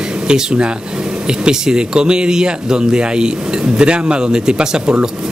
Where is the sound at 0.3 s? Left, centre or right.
Centre.